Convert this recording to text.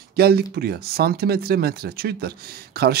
Geldik buraya. Santimetre, metre. Çocuklar, karşı